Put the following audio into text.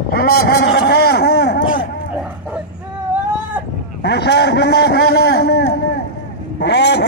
جمعه خان پٺاڻ، هوشيار جمعه خان.